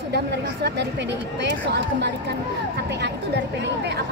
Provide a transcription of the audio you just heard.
Sudah menerima surat dari PDIP soal kembalikan KTA itu dari PDIP.